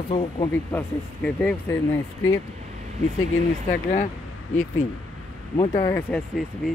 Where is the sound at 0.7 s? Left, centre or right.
Centre.